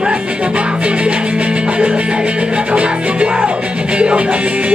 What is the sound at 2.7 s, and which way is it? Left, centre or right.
Music, right.